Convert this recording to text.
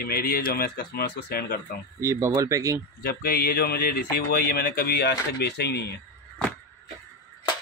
मेरी है जो मैं इस कस्टमर्स को सेंड करता हूँ। ये बबल पैकिंग, जबकि ये जो मुझे रिसीव हुआ है ये मैंने कभी आज तक बेचा ही नहीं है।